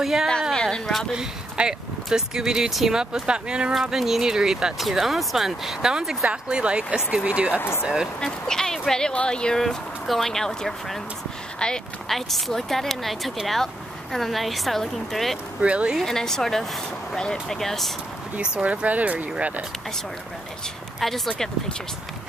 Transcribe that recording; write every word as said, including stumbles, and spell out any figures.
Yeah. Batman and Robin. I the Scooby-Doo team up with Batman and Robin. You need to read that too. That one was fun. That one's exactly like a Scooby-Doo episode. I think I read it while you were going out with your friends. I, I just looked at it and I took it out, and then I started looking through it. Really? And I sort of read it, I guess. You sort of read it or you read it? I sort of read it. I just looked at the pictures.